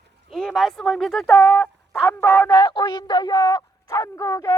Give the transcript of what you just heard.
이 말씀을 믿을 때 단번에 의인되어 천국에.